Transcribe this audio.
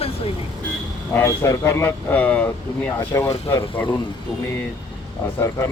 पण सोय नाही. सरकारला तुम्ही आशा वर्कर कडून तुम्ही सरकारला.